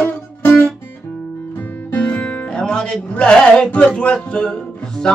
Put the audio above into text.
And wanted black was.